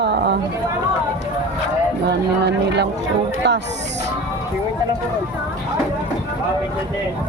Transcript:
Dami na nilang prutas.